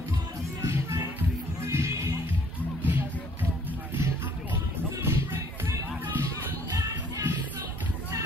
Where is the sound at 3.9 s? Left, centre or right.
Right.